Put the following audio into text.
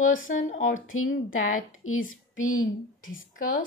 Person or thing that is being discussed.